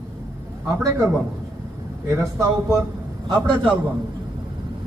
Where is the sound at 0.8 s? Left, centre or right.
Right.